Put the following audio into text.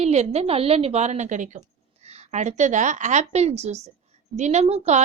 இருந்து நல்ல நிவாரணம் கிடைக்கும். அடுத்ததா ஆப்பிள் ஜூஸ். தினமும்.